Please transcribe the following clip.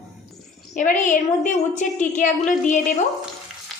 এবারে এর মধ্যে উচ্ছের টিকিয়াগুলো দিয়ে দেব।